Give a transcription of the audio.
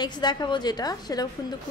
Next দেখাবো যেটা, সেটাও কিন্তু খুব।